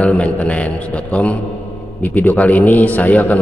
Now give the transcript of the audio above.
maintenance.com. Di video kali ini saya akan